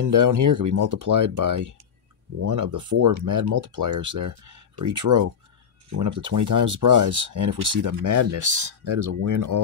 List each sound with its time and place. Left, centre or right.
0.0 s speech: right